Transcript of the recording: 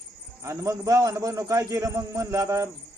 आणि मग भावानं बहिणं काय केलं, मग म्हणलं आता.